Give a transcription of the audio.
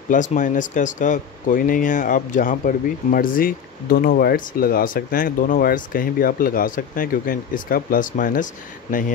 Plus minus का इसका कोई नहीं है, आप जहाँ पर भी मर्ज़ी दोनों वायर्स लगा सकते हैं, दोनों वायर्स कहीं भी आप लगा सकते हैं क्योंकि इसका प्लस माइनस नहीं है।